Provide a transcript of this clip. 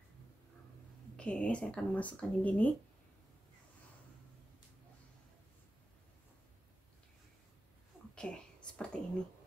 Oke, saya akan memasukkannya gini. Oke, seperti ini.